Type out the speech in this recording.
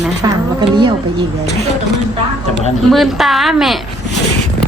นะ ฟังแล้วก็เลี้ยวไปอีกเลย แต่บ่ทัน มื่นตาแม่